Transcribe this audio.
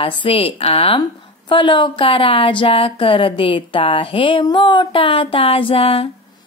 से आम फलों का राजा, कर देता है मोटा ताजा।